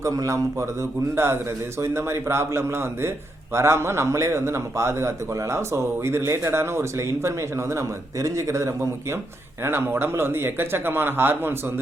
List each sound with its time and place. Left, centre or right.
0.0 s a man's voice: right